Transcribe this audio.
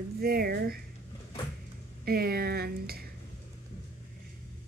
There, and.